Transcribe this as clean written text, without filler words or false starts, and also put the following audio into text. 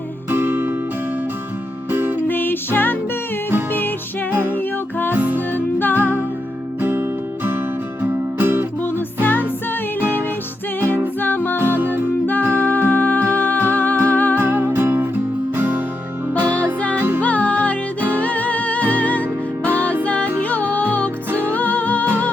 Değişen büyük bir şey yok aslında. Bunu sen söylemiştin zamanında. Bazen vardın, bazen yoktun.